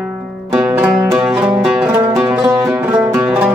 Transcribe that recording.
(no speech)